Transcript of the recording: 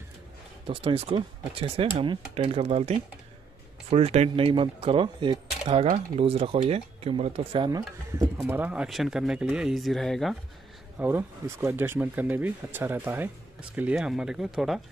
दोस्तों इसको अच्छे से हम टाइट कर डालते हैं। फुल टाइट नहीं मत करो, एक धागा लूज रखो ये, क्यों बोले तो फैन हमारा एक्शन करने के लिए इजी रहेगा और इसको एडजस्टमेंट करने भी अच्छा रहता है। इसके लिए हमारे को थोड़ा।